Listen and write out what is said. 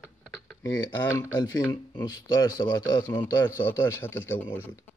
هي عام 2016، 17، 18، 19، حتى التو موجودة.